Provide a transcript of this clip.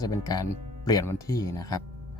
จะเป็นการเปลี่ยนวันที่นะครับ